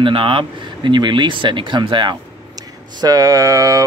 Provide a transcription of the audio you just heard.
The knob, then you release it and it comes out. So